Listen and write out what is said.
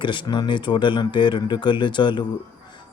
కృష్ణని చూడాలంటే రెండు కళ్ళు చాలవు.